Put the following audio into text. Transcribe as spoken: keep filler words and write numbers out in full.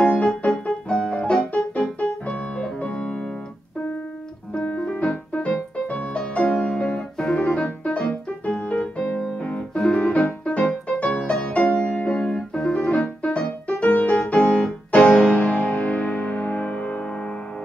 (no speech)